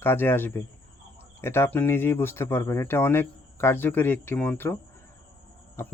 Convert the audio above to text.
কাজে আসবে, এটা আপনি নিজেই বুঝতে পারবেন। এটা অনেক কার্যকরী একটি মন্ত্র।